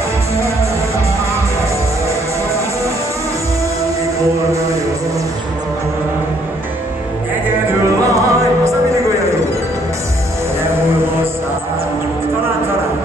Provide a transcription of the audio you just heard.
Mikor vagyok egyedül vagy, az nem mindig olyan jó. Lehull hozzá, talán.